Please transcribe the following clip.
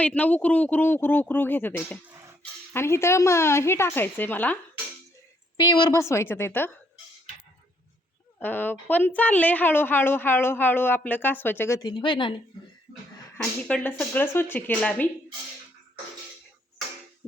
इथनं उकरू उकरू उकरू उकरू घेतात त्या. आणि इथं मग हे टाकायचं आहे मला, पेवर बसवायचं तिथं. पण चाललंय हळूहळू हळूहळू आपलं कासवाच्या गतीने, होय ना? आणि इकडलं सगळं स्वच्छ केलं आम्ही.